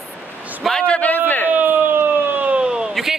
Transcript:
Mind your business. You can't.